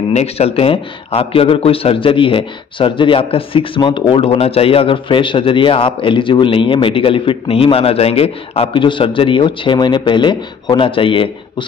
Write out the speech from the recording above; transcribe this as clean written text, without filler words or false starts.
Next चलते हैं, आपकी अगर कोई सर्जरी है, सर्जरी आपका 6 मंथ ओल्ड होना चाहिए। अगर फ्रेश सर्जरी है आप एलिजिबल नहीं है, मेडिकली फिट नहीं माना जाएंगे। आपकी जो सर्जरी है वो 6 महीने पहले होना चाहिए।